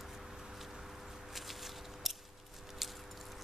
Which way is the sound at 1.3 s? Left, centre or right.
Centre.